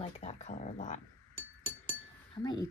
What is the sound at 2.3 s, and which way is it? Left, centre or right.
Speech, centre.